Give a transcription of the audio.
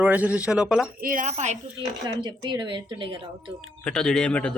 పడేసి లోపల. ఈడ పైపు ఇట్లా అని చెప్పి ఈడ పెడుతుండే కదా రౌతు. పెట్టొద్దు, ఈడ ఏం పెట్టొద్దు.